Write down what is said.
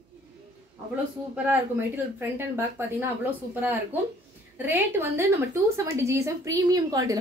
அவ்வளோ சூப்பராக இருக்கும் material. Front and back பார்த்தீங்கன்னா அவ்வளோ சூப்பராக இருக்கும். ரேட் வந்து நம்ம 270 GSM premium குவாலிட்டியில்.